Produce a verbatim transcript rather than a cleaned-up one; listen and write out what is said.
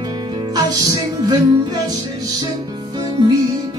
I sing Vanessa's symphony.